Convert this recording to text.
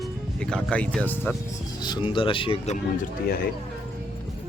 हे काका इथे असतात. सुंदर अशी एकदम मूर्ती आहे.